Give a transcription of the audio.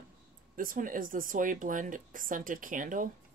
This one is the Soy Blend Scented Candle.